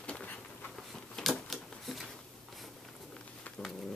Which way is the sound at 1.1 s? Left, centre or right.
Centre.